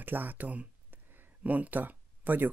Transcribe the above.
Látom, mondta, vagyok.